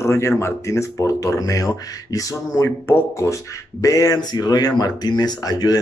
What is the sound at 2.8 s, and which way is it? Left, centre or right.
Speech, left.